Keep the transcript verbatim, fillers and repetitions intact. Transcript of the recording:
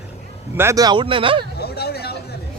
नाही, तुम्ही आउट नाही ना?